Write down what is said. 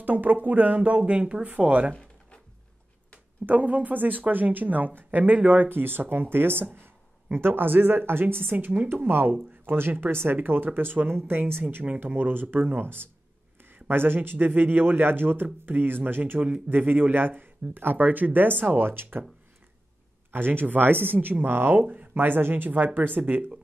Estão procurando alguém por fora. Então não vamos fazer isso com a gente, não. É melhor que isso aconteça. Então, às vezes, a gente se sente muito mal quando a gente percebe que a outra pessoa não tem sentimento amoroso por nós. Mas a gente deveria olhar de outro prisma, a gente deveria olhar a partir dessa ótica. A gente vai se sentir mal, mas a gente vai perceber,